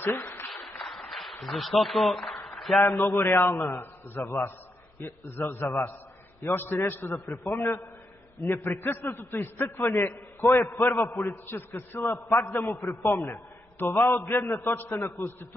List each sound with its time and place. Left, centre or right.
0.0 s applause: left
0.5 s a sound: centre
2.8 s a man's voice: left
8.6 s a man's voice: left
11.4 s a man's voice: left
12.6 s a man's voice: left